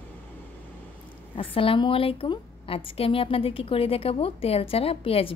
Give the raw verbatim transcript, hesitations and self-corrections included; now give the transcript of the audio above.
আসসালামু আলাইকুম। আজকে আমি আপনাদেরকে করে দেখাবো তেল ছাড়া পেঁয়াজ।